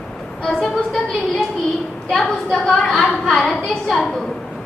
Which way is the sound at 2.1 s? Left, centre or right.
Centre.